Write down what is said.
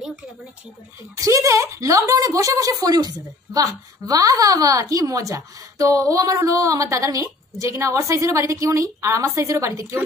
উঠে যাবো না, থ্রিতে। থ্রিতে লকডাউনে বসে বসে ফোরে উঠে যাবে। বাহ বাহ বাহ বাহ, কি মজা। তো ও আমার হলো আমার দাদার মেয়ে, যে কিনা ওর সাইজেরও বাড়িতে কেউ নেই আর আমার সাইজেরও বাড়িতে কেউ।